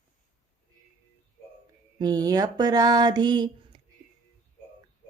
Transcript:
मी अपराधी.